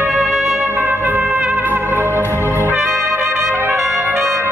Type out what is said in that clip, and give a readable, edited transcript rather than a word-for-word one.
(no speech)